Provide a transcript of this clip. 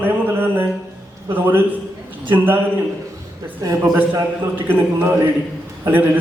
മുതൽ തന്നെ ഇപ്പോൾ ഒരു ചിന്താഗതിയുണ്ട്. ഇപ്പോൾ ബസ് സ്റ്റാൻഡിൽ ഒറ്റയ്ക്ക് നിൽക്കുന്ന ലേഡി അല്ലെങ്കിൽ റെയിൽവേ.